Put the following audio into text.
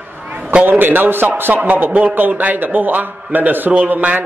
កូនគេនៅសុកសុកមកបបួលកូនឯងទៅបួសអស់ មិនទៅស្រួលប្រហែល។